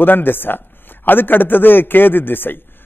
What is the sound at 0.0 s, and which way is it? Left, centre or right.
A man's voice, left.